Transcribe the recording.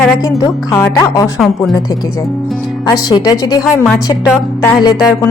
ছাড়া কিন্তু খাওয়াটা অসম্পূর্ণ থেকে যায়। আর সেটা যদি হয় মাছের টক, তাহলে তার কোনো